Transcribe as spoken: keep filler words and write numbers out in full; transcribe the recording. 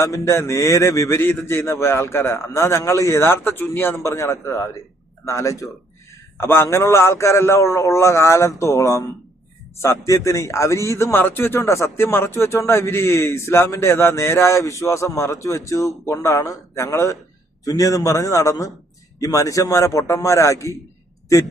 ഇസ്ലാമിന്റെ നേരെ വിപരീതം ചെയ്യുന്ന ആൾക്കാരാ. എന്നാ ഞങ്ങൾ യഥാർത്ഥ ചുന്നിയാന്നും പറഞ്ഞ് നടക്കുക അവര്. എന്നാലോചിച്ചു. അപ്പൊ അങ്ങനെയുള്ള ആൾക്കാരെല്ലാം ഉള്ള- ഉള്ള കാലത്തോളം സത്യത്തിന് അവർ ഇത് മറച്ചു വെച്ചോണ്ടാ, സത്യം മറച്ചു വെച്ചോണ്ടാ ഇവര് ഇസ്ലാമിന്റെ യഥാ നേരായ വിശ്വാസം മറച്ചു വെച്ചു കൊണ്ടാണ് ഞങ്ങള് ചുന്നിയെന്നും പറഞ്ഞ് നടന്ന് ഈ മനുഷ്യന്മാരെ പൊട്ടന്മാരാക്കി.